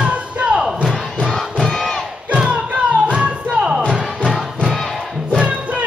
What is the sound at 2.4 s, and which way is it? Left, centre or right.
Music, right.